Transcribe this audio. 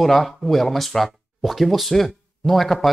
O elo mais fraco, porque você não é capaz.